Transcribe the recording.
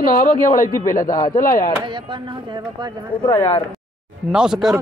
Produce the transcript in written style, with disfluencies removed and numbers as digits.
नहावा क्या बड़ा इतनी पहले था, चला यार। उतरा यार। 900 कै।